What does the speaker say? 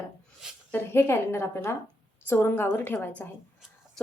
तर हे कॅलेंडर आपल्याला चौरंगावर ठेवायचं आहे.